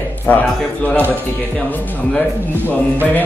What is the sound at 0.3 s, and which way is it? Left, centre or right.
Speech, left.